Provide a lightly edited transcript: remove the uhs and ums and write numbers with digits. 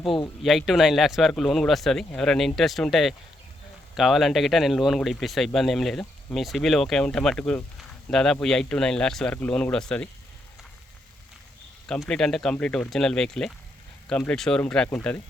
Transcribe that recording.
8 to 9 lakhs వరకు loan కూడా వస్తుంది. ఎవరైనా ఇంట్రెస్ట్ ఉంటే, కావాలంటే గిట్ట నేను లోన్ కూడా ఇప్పిస్తా, ఇబ్బంది ఏం లేదు. మీ సిబిల్ ఓకే ఉంటే మటుకు దాదాపు 8 to 9 lakhs వరకు లోన్ కూడా వస్తుంది. కంప్లీట్ అంటే complete original వెహికలే, complete showroom track ఉంటుంది.